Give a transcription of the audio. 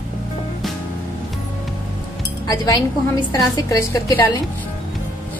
अजवाइन को हम इस तरह से क्रश करके डालें।